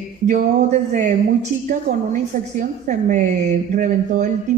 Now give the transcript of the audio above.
Yo desde muy chica con una infección se me reventó el